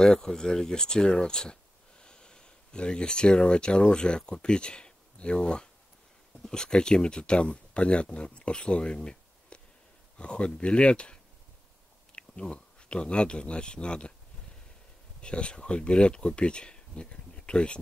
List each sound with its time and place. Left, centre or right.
0.0 s speech: centre
12.2 s speech: left
15.2 s speech: left